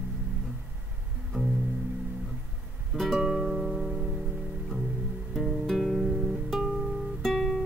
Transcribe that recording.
(no speech)